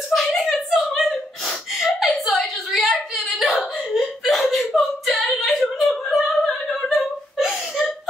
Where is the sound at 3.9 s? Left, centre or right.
Centre.